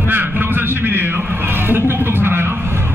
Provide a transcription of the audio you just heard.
네, 경산 시민이에요. 옥곡동 살아요.